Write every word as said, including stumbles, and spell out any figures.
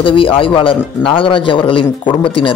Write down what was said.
உதவி ஆய்வாளர் நாகராஜ் அவர்களின் குடும்பத்தினர்.